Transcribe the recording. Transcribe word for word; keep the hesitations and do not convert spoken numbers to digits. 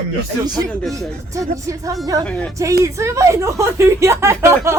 이십삼 년 됐어요. 이천이십삼 년 제이 솔바위 농원을 위하여.